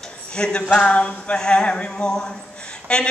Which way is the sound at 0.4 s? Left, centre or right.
Centre.